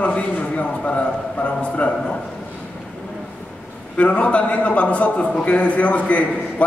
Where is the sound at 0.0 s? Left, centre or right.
Left.